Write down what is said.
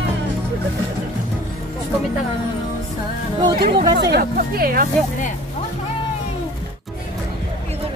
조금 이따가. 이거 들고 가세요. 커피예요? 네.